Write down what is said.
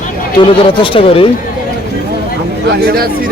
তুলে ধরার চেষ্টা করি।